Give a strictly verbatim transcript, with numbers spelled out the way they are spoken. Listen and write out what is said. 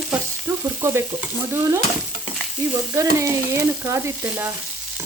First ಹುರ್ಕೋಬೇಕು. ಮೊದಲು ಈ ಒಗ್ಗರಣೆ ಏನು ಕಾದಿತ್ತಲ್ಲ.